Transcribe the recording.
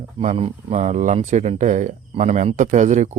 మనం లంగ్స్ ఏంటంటే మనం ఎంత ప్రెజర్ ఎక్కువ.